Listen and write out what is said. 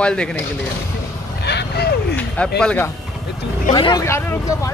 Mobile देखने के लिए एप्पल का। अरे रुक जा भाई।